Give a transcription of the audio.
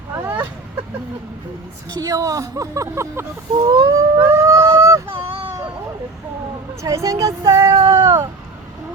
귀여워. 잘생겼어요.